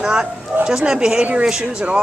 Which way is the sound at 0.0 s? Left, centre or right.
Centre.